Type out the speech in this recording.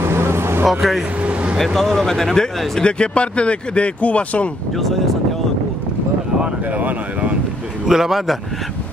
Ok. Es todo lo que tenemos que decir. ¿De qué parte de Cuba son? Yo soy de Santiago de Cuba. De La Habana. De La Habana, de La Habana. De La Habana.